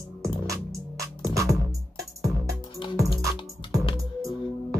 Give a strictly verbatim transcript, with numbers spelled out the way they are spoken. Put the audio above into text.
(no speech)